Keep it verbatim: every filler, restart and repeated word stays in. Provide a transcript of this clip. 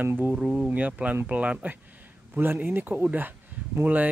Burung ya pelan-pelan. Eh, bulan ini kok udah mulai.